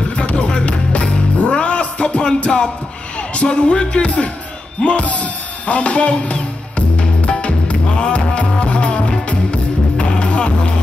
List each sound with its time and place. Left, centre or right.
0.2 s music: left
3.3 s speech: left
7.2 s music: left